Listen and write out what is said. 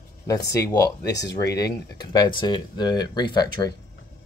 Let's see what this is reading compared to the Refactory.